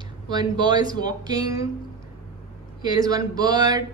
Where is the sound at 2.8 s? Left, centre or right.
Centre.